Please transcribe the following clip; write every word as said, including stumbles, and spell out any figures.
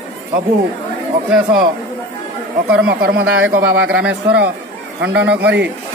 ସବୁ ଅକ୍ଲେଶ ଅକର୍ମ କର୍ମଦାୟକ ବାବା ଗ୍ରାମେଶ୍ୱର ଖଣ୍ଡନ କରି।